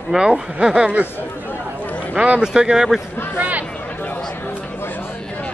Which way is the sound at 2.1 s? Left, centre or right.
Right.